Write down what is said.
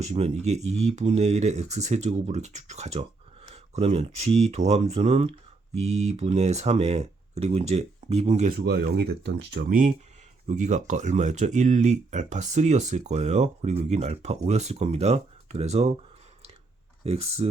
보시면 이게 2분의 1의 x세제곱으로 이렇게 쭉쭉 가죠. 그러면 g 도함수는 2분의 3에 그리고 이제 미분계수가 0이 됐던 지점이 여기가 아까 얼마였죠? 1, 2, 알파 3였을 거예요. 그리고 여기는 알파 5였을 겁니다. 그래서 x.